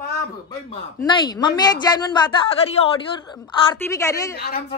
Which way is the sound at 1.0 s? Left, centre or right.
Centre.